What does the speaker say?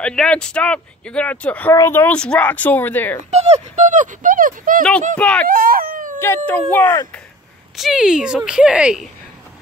Next up, you're gonna have to hurl those rocks over there. No buts! Get to work! Jeez, okay.